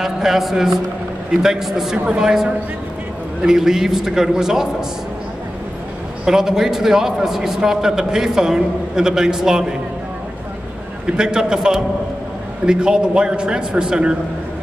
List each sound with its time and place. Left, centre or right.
0.0 s a man's voice: centre
6.2 s a man's voice: centre
11.1 s a man's voice: centre